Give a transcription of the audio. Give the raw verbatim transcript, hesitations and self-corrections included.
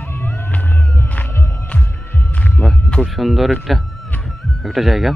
বাহ, খুব সুন্দর একটা একটা জায়গা।